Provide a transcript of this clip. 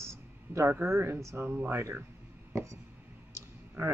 Darker and some lighter. All right.